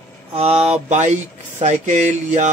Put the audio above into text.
Bike, cycle या।